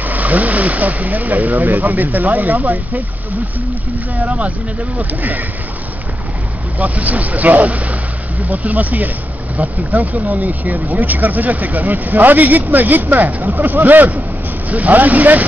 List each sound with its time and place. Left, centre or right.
0.0 s speech: right
4.2 s speech: right
4.9 s speech: right
6.8 s speech: right